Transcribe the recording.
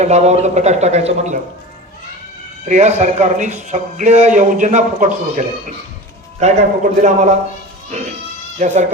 लाभावर जर प्रकाश टाकायचं म्हणलं तर या सरकारने सगळ्या योजना फुकट सुरू केल्या. काय काय फुकट दिलं आम्हाला या सरकार?